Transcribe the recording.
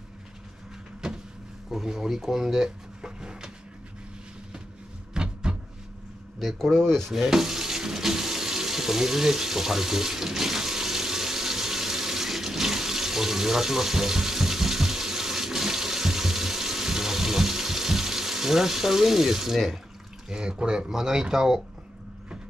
こういうふうに折り込んで、で、これをですね、ちょっと水でちょっと軽く、こういうふうに濡らしますね。濡らします。濡らした上にですね、これ、まな板を。